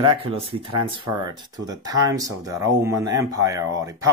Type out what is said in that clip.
Miraculously transferred to the times of the Roman Empire or Republic.